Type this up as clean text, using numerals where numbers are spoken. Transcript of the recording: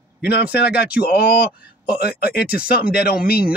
You know what I'm saying? I got you all into something that don't mean